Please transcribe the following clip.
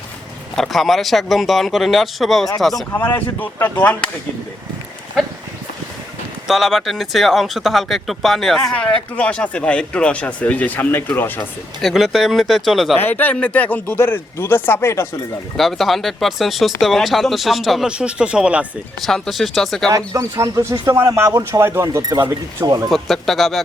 আর খামার এসে একদম দহন করে নেওয়ার সুব্যবস্থা আছে। একদম খামারে এসে দুধটা দোয়ান করে কিনবে। তলাবাটের নিচে অংশ তো হালকা একটু পানি আছে। হ্যাঁ, একটু রস আছে ভাই, একটু রস আছে, ওই যে সামনে একটু রস আছে। এগুলো তো এমনিতেই চলে যাবে। হ্যাঁ, এটা এমনিতে এখন দুধের চাপে এটা চলে যাবে। গাভী তো 100% সুস্থ এবং একদম শান্তশিষ্ট হবে। সম্পূর্ণ সুস্থ সবল আছে। শান্তশিষ্ট আছে কেমন? একদম শান্তশিষ্ট, মানে মা বোন সবাই দোয়ান করতে পারবে, কিচ্ছু বলে না। প্রত্যেকটা গাভী।